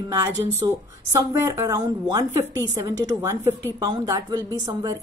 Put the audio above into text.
Imagine, so somewhere around 150, 70 to 150 pound, that will be somewhere.